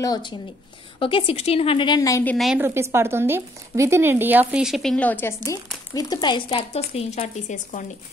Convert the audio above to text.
లో వచ్చింది. Okay, 1699 rupees పడుతుంది. With in India free షిప్పింగ్లో వచ్చేస్తుంది. విత్ ప్రైస్ ట్యాగ్తో స్క్రీన్ షాట్ తీసేసుకోండి.